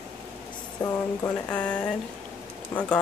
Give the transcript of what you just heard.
So I'm going to add my garlic.